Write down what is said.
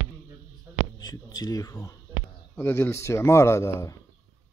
شد التليفون. هذا ديال الاستعمار هذا.